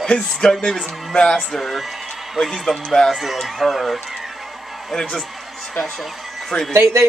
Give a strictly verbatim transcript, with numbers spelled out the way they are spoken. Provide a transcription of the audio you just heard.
His Skype name is Master. Like, he's the master of her. And it's just Special. Creepy. They, they.